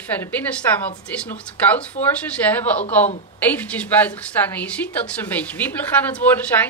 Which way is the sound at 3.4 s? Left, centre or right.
Centre.